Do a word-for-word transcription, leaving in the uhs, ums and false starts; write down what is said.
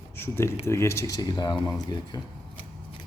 Şu delikleri geçecek şekilde ayarlamanız gerekiyor.